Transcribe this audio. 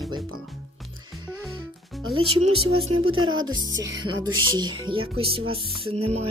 Випала. Але чомусь у вас не буде радості на душі. Якось у вас немає.